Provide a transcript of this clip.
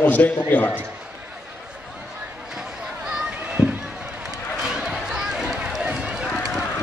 Denk om je hart.